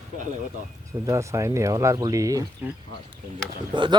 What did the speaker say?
อะไรวะต่อ สุดยอดสายเหนียวราชบุรี